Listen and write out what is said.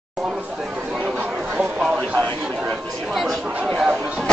Yeah, I actually grabbed this.